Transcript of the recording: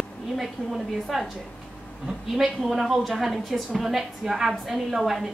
You make me want to be a side chick. You make me want to hold your hand and kiss from your neck to your abs any lower and it